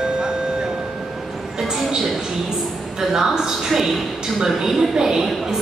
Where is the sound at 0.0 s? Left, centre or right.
Centre.